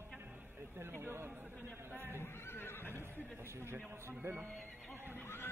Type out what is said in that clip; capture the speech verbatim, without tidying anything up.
Elle est tellement grande. Se tenir prêt, puisque à l'issue de la section Oh, c'est une, c'est une numéro trois, belle, hein.